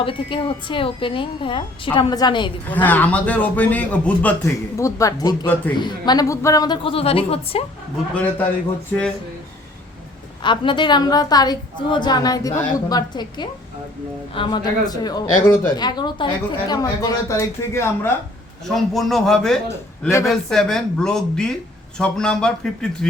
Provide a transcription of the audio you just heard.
কবে থেকে হচ্ছে ওপেনিং ভাইয়া, সেটা আমরা জানিয়ে দিব না? হ্যাঁ, আমাদের ওপেনিং বুধবার থেকে। বুধবার থেকে। বুধবার থেকে। মানে বুধবার আমাদের কত তারিখ হচ্ছে? বুধবারের তারিখ হচ্ছে, আপনাদের আমরা তারিখও জানাই দিব। বুধবার থেকে আমাদের হচ্ছে 11 তারিখ। 11 তারিখ থেকে আমাদের 11 তারিখ থেকে আমরা সম্পূর্ণভাবে level 7, block D, shop number 53।